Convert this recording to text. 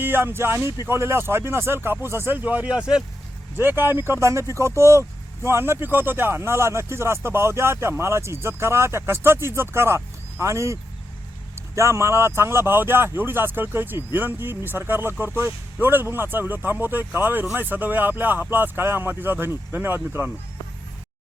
आमच्या आम्ही पिकवलेल्या सोयाबीन असेल, कापूस असेल, ज्वारी असेल, जे काय आम्ही कडधान्य पिकवतो किंवा अन्न पिकवतो, त्या अन्नाला नक्कीच रास्त भाव द्या. त्या मालाची इज्जत करा, त्या कष्टाची इज्जत करा आणि त्या मालाला चांगला भाव द्या. एवढीच आज कळकळीची विनंती मी सरकारला करतोय. एवढेच बोलून आजचा व्हिडिओ थांबवतोय. कळावे ऋणाई सदैव आपल्या आपलाच काळ्या मातीचा धनी. धन्यवाद मित्रांनो.